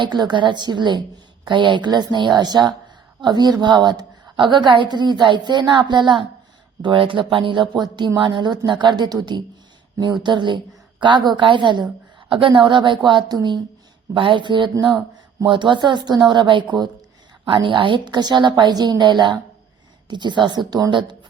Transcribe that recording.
ऐकलं, घरात शिरले, काही ऐकलंच नाही अशा अविर्भावात. अगं गायत्री, जायचंय ना आपल्याला. डोळ्यातलं पाणी लपवत ती मान हलवत नकार देत होती. मी उतरले. का गं, काय झालं? अगं नवरा बायको आहात तुम्ही, बाहेर फिरत न महत्वाचं असतो नवरा बायकोत, आणि आहेत कशाला पाहिजे हिंडायला. तिची सासू तोंडात.